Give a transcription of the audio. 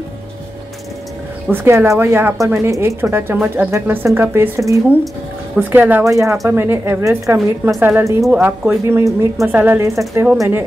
उसके अलावा यहाँ पर मैंने 1 छोटा चम्मच अदरक लहसुन का पेस्ट ली हूँ। उसके अलावा यहाँ पर मैंने एवरेस्ट का मीट मसाला ली हूँ। आप कोई भी मीट मसाला ले सकते हो। मैंने